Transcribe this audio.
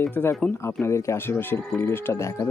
দেখতে থাকুন, আপনাদেরকে আশেপাশের পরিবেশটা দেখাতে।